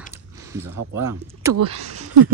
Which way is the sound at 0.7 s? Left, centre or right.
Right.